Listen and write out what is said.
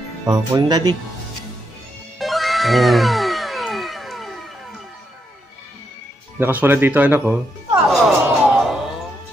Oh, kunin daddy. Oh. Nakasulat dito, anak, oh.